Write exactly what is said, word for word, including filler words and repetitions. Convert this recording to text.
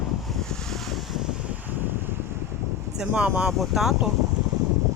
Це мама або тато.